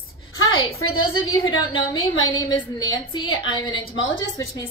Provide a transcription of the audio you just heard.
Hi, for those of you who don't know me, my name is Nancy. I'm an entomologist, which means